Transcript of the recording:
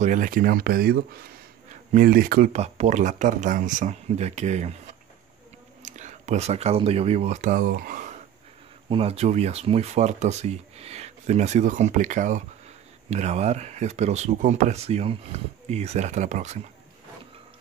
Tutoriales que me han pedido. Mil disculpas por la tardanza, ya que pues acá donde yo vivo ha estado unas lluvias muy fuertes y se me ha sido complicado grabar. Espero su comprensión y será hasta la próxima.